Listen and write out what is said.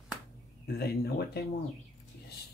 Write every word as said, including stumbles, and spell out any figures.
They know what they want. Yes.